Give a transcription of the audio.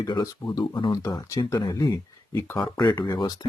ಗಳಿಸಬಹುದು ಅನ್ನುವಂಥ ಚಿಂತನೆಯಲ್ಲಿ ಈ ಕಾರ್ಪೊರೇಟ್ ವ್ಯವಸ್ಥೆ.